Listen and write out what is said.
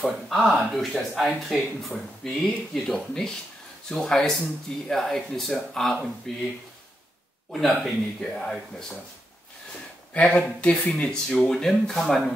Von A durch das Eintreten von B jedoch nicht, so heißen die Ereignisse A und B unabhängige Ereignisse. Per Definitionem kann man nun